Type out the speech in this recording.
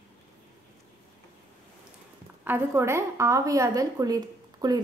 அது கூட ஆவியாதல் குளிர்.